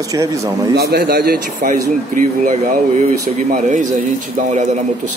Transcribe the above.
De revisão, não é isso? Na verdade, a gente faz um crivo legal, eu e seu Guimarães, a gente dá uma olhada na motocicleta.